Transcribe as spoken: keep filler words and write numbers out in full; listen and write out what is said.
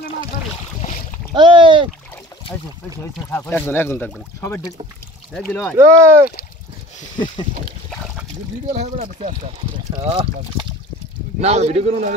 এই একজন একজন একজন সবাই দেখ দিল। ভিডিও। না, ভিডিও করুন।